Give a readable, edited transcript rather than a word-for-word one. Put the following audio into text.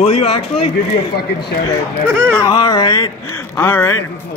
Will you actually? I'll give you a fucking shout out. All right. All right.